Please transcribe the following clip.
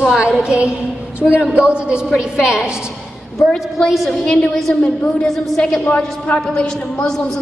Slide, okay? So we're going to go through this pretty fast. Birthplace of Hinduism and Buddhism, second largest population of Muslims in